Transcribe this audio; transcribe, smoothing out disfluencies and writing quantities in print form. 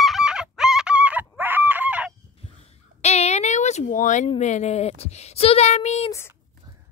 And it was 1 minute. So that means.